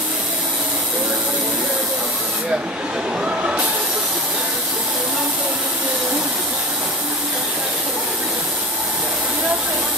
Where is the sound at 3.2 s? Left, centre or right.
Right.